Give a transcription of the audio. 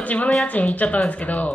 自分の家賃言っちゃったんですけど。